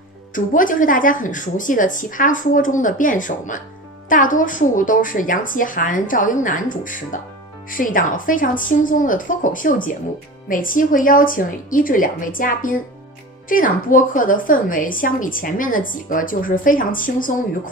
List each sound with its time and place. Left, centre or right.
0.3 s a woman's voice: left